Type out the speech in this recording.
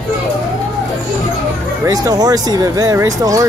Race the horsey, bebé. Race the horse.